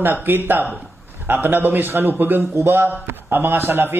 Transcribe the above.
Na kitab a kna ba mi skano pagangkoba a manga Salafi.